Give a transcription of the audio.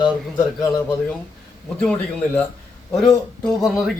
എല്ലാവർക്കും തിരക്കാണ്, അപ്പോൾ അധികം ബുദ്ധിമുട്ടിക്കുന്നില്ല. ഒരു 2 ബർണർ.